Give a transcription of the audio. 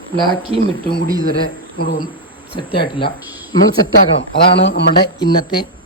ബ്ലാക്കിയും മിട്ടും കൂടി ഇതുവരെ ഇങ്ങോട്ട് സെറ്റായിട്ടില്ല. നമ്മൾ സെറ്റാക്കണം. അതാണ് നമ്മുടെ ഇന്നത്തെ.